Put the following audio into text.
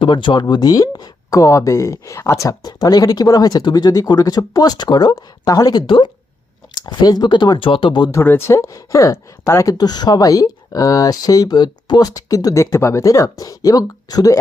তোমার জন্মদিন কবে? আচ্ছা, তাহলে এখানে কি বলা হয়েছে? তুমি যদি কোনো কিছু পোস্ট করো, তাহলে কিন্তু ফেসবুকে তোমার যত বন্ধু রয়েছে, হ্যাঁ, তারা কিন্তু সবাই সেই পোস্ট কিন্তু দেখতে পাবে, তাই না? এবং শুধু